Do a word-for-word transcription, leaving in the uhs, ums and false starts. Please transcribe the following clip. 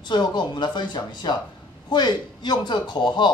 最后跟我们来分享一下，会用这个口号。